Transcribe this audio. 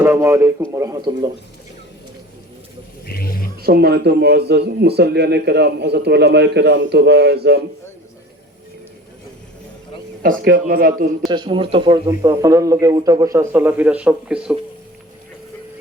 আসসালামু আলাইকুম রহমতুল্লাহ। সম্মানিত মুআজ্জাজ মুসাল্লিয়ানে কেরাম, হযরত উলামায়ে কেরাম, তোবা আযম, আজকে আপনারা শেষ মুহূর্ত পর্যন্ত আপনার লগে উঠা বসা চলাফেরা সবকিছু।